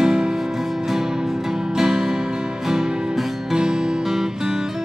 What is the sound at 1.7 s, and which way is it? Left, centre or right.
Music, centre.